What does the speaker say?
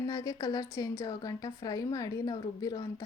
ಚೆನ್ನಾಗಿ colour change ಆಗೋ ಗಂಟ ಫ್ರೈ ಮಾಡಿ ನಾವು ರುಬ್ಬಿರೋ ಅಂತಹ.